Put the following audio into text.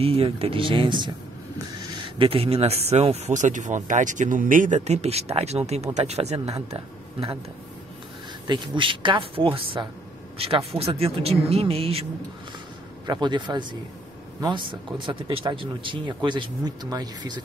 Inteligência, determinação, força de vontade, que no meio da tempestade não tem vontade de fazer nada, nada. Tem que buscar força dentro de mim mesmo para poder fazer. Nossa, quando essa tempestade não tinha, coisas muito mais difíceis.